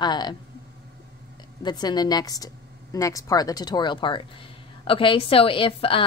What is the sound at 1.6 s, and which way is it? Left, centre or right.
A woman's voice, centre.